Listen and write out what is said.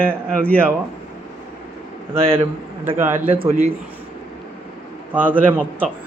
അലർജിയാവാം. എന്തായാലും എൻ്റെ കാലിലെ തൊലി പാദത്തിലെ മൊത്തം.